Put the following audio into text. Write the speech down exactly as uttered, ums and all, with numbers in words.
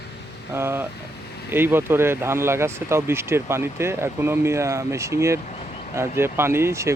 এই বছরে ধান লাগাচ্ছে, তাও বৃষ্টির পানিতে। এখনও মেশিনের যে পানি সে।